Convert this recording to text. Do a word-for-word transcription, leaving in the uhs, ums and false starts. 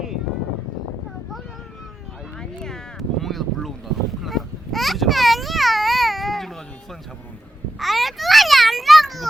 아니야. 멍멍이도 물러온다. 큰일 났다. 소리 질러. 아니야. 소리 질러가지고 수환이 잡으러 온다. 아니, 수환이 안 잡어.